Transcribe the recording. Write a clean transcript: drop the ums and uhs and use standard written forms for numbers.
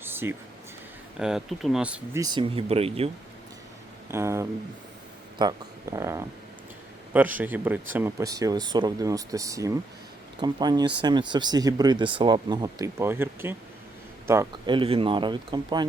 Сів. Тут у нас 8 гібридів. Так, перший гібрид — це ми посіяли 4097 від компанії Семі. Це всі гібриди салатного типу огірки. Так, Ельвінара від компанії.